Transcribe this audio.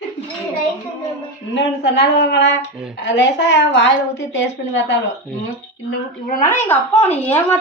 இன்னொன்று சொன்னாலும் லேசா வாயில ஊற்றி டேஸ்ட் பண்ணி பார்த்தாலும், இந்த இவ்வளோ நாளும் எங்கள் அப்பா உன்னை.